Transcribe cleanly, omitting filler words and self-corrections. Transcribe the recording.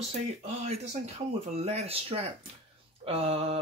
Say, oh, it doesn't come with a leather strap.